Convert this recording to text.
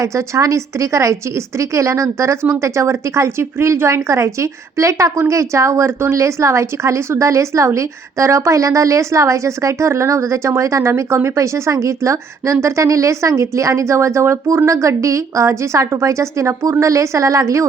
छान इस्त्री करायची. इस्त्री केल्यानंतरच मग त्याच्यावरती खालची फ्रिल जॉईंट करायची. प्लेट टाकून घ्यायच्या, वरतून लेस लावायची, खालीसुद्धा लेस लावली. तर पहिल्यांदा लेस लावायची असं काही ठरलं नव्हतं, त्याच्यामुळे त्यांना मी कमी पैसे सांगितलं. नंतर त्यांनी लेस सांगितली आणि जवळजवळ पूर्ण गड्डी जी 60 रुपयाची असते ना, पूर्ण लेस याला लागली होती.